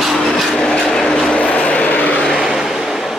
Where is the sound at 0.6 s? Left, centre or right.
Centre; by 2.2 s left.